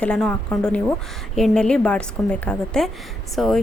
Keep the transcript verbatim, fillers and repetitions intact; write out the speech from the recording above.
ಎಲ್ಲನೂ ಹಾಕ್ಕೊಂಡು ನೀವು ಎಣ್ಣೆಯಲ್ಲಿ ಬಾಡಿಸ್ಕೊಬೇಕಾಗುತ್ತೆ. ಸೊ.